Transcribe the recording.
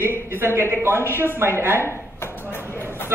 जिसे हम कहते हैं conscious mind and.